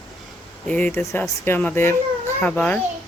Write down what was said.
এই হইতেছে আজকে আমাদের খাবার।